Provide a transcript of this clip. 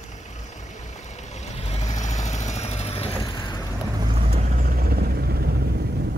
(no speech)